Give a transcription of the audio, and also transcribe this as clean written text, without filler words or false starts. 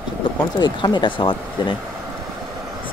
ちょっとこの時カメラ触ってね。